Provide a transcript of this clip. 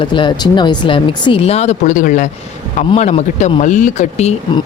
சின்ன வயசில் மிக்ஸி இல்லாத பொழுதுகளில் அம்மா நம்மக்கிட்ட மல்லு கட்டி.